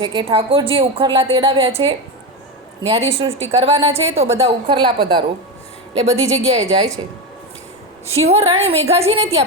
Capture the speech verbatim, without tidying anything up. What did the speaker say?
કે ઠાકોરજીએ ઉખરલા તેડાવ્યા છે, ન્યારી સૃષ્ટિ કરવાના છે, તો બધા ઉખરલા પધારો. એટલે બધી જગ્યાએ જાય છે. શિહોર રાણી મેઘાજીને ત્યાં.